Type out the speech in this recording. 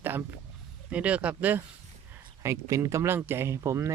ตาม นี่เด้อครับเด้อ ให้เป็นกำลังใจให้ผมแหน่